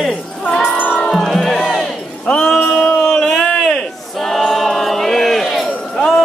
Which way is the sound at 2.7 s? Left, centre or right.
Centre.